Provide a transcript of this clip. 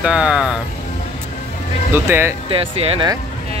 Do TSE, né?